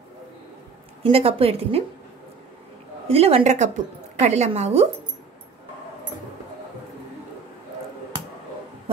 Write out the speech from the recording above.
இந்த கப்பு எடுத்துக்கினேன். இதில் 1.5 கப்பு கடலை மாவு,